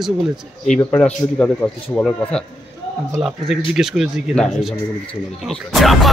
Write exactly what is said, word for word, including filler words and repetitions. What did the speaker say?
কিছু বলেছে? এই ব্যাপারে আসলে কি তাদের কিছু বলার কথা? বলে আপনাদেরকে জিজ্ঞেস করেছি কি? না, এই ধরনের কোনো কিছু ওনারা জিজ্ঞেস করেনি।